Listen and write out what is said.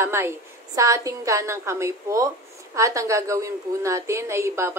Kamay. Sa ating kanang kamay po, at ang gagawin po natin ay ibabalik.